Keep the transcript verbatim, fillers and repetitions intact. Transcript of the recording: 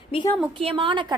மிக முக்கியமான.